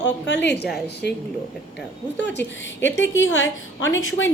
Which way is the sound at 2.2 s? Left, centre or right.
Left.